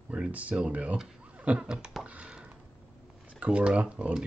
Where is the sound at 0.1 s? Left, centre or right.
Right.